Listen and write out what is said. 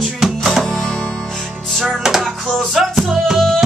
And turn my clothes are torn.